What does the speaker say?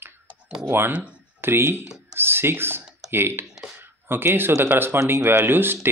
1, 3, 6, 8. Okay, so the corresponding values